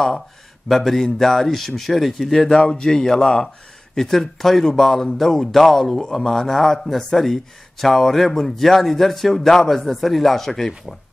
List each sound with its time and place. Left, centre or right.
0.7 s speech: centre
2.3 s speech: centre